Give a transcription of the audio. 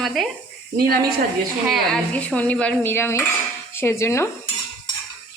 আমাদের নিরামিষ আজকে। হ্যাঁ, আজকে শনিবার নিরামিষ, সেজন্য।